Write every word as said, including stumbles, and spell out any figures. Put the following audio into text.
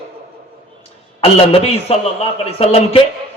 আল্লাহ নবী সাল্লাল্লাহু আলাইহি সাল্লামকে।